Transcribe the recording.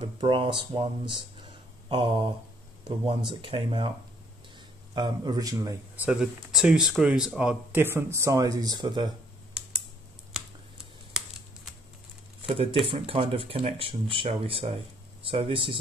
The brass ones are the ones that came out originally. So the two screws are different sizes for the different kind of connections, shall we say. So this is